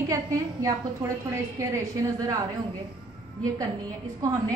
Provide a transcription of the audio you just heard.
कहते हैं। ये आपको थोड़े थोड़े इसके रेशे नजर आ रहे होंगे, ये करनी है। इसको हमने।